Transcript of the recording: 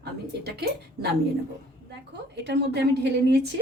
আমি এটাকে নামিয়ে নেব। দেখো, এটার মধ্যে আমি ঢেলে নিয়েছি।